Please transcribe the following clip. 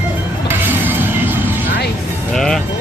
Nice. Yeah.